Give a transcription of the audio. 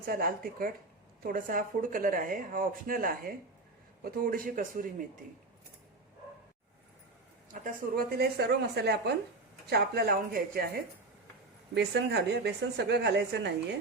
लाल तिखट, थोडासा हा फूड कलर आहे, हा ऑप्शनल आहे, व थोडीशी कसुरी मेथी. आता सुरुवातीला हे सर्व मसाले आपण चापला लावून घ्यायचे आहेत. बेसन घालूया, बेसन सगळं घालायचं नाहीये.